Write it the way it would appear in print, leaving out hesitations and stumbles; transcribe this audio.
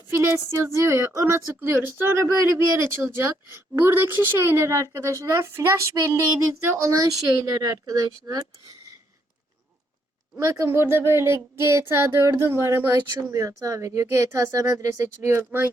Files yazıyor ya, ona tıklıyoruz. Sonra böyle bir yer açılacak. Buradaki şeyler arkadaşlar, flash belleğinizde olan şeyler arkadaşlar. Bakın burada böyle GTA 4'üm var ama açılmıyor, hata veriyor. GTA San Andreas açılıyor.